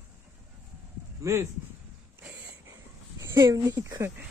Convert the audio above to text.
Miss. এমনি।